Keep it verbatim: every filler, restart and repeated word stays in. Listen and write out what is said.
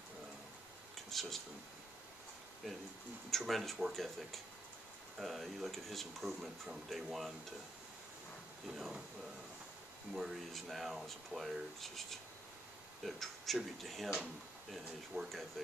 Uh, consistent and tremendous work ethic. Uh, you look at his improvement from day one to, you know, uh, where he is now as a player. It's just a tr- tribute to him and his work ethic.